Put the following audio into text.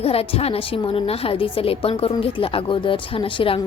घरात छान अशी म्हणून ना हळदीचं लेपन करून घेतलं अगोदर, छान अशी रांगोळी.